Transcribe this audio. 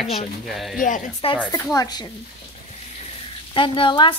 Yeah, that's the collection. And the last.